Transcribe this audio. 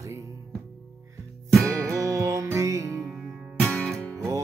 For me.